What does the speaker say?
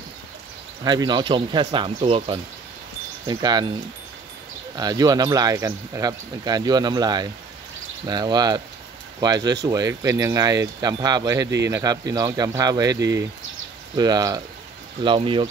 ให้พี่น้องชมแค่3ตัวก่อน เป็นการ ยั่วน้ำลายกันนะครับเป็นการยั่วน้ำลาย นะว่า ควายสวยๆเป็นยังไงจำภาพไว้ให้ดีนะครับพี่น้องจำภาพไว้ให้ดี เผื่อ เรามีโอกาส